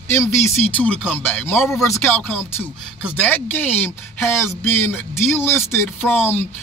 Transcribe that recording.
MVC2 to come back, Marvel vs. Capcom 2, because that game has been delisted from